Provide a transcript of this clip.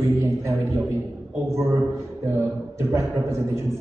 And clarity of it over the representation.